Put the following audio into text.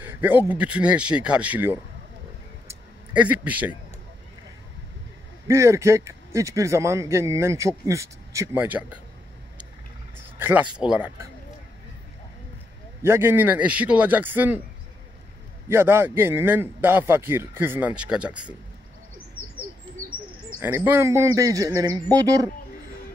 Ve o bütün her şeyi karşılıyor. Ezik bir şey. Bir erkek hiçbir zaman kendinden çok üst çıkmayacak. Klas olarak. Ya kendinden eşit olacaksın ya da kendinden daha fakir kızından çıkacaksın. Yani bunun diyeceklerim budur.